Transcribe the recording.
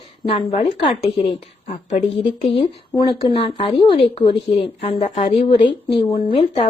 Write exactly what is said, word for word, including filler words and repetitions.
நான் வழிகாட்டுகிறேன். அப்படி இருக்கையில் உனக்கு நான் அறிவுரை கூறுகிறேன். அந்த அறிவுரை நீ உன்மேல்.